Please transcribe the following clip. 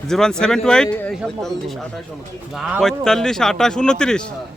01728 45 28 29।